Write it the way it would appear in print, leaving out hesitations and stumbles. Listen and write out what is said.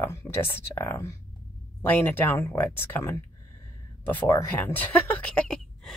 Just laying it down what's coming beforehand. Okay.